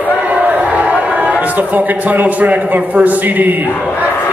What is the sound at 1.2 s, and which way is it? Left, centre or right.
A man's voice, right.